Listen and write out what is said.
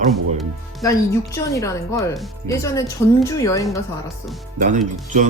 바로 먹어요. 난 이 육전이라는 걸 예전에 전주 여행 가서 알았어. 나는 육전.